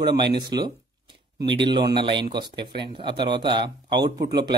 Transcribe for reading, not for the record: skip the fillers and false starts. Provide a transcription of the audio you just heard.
కూడా మైనస్లు మిడిల్లో ఉన్న లైన్కి వస్తాయి ఫ్రెండ్స్. ఆ తర్వాత అవుట్పుట్లో.